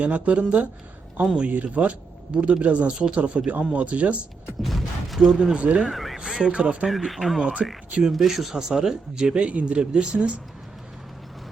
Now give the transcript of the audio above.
Yanaklarında ammo yeri var. Burada birazdan sol tarafa bir ammo atacağız. Gördüğünüz üzere sol taraftan bir ammo atıp 2500 hasarı cebe indirebilirsiniz.